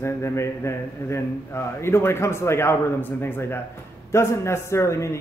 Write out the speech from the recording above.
Than you know, when it comes to like algorithms and things like that, doesn't necessarily mean that